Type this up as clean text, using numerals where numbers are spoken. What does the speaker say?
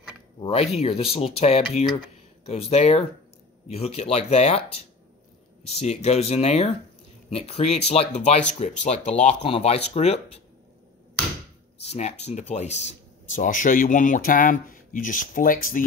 Right here, this little tab here goes there. You hook it like that. You see it goes in there, and it creates like the vice grips, like the lock on a vice grip. Snaps into place. So I'll show you one more time. You just flex the